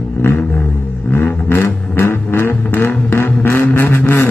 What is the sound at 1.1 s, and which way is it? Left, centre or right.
Vehicle, left.